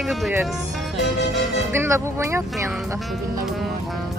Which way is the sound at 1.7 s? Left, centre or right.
Centre.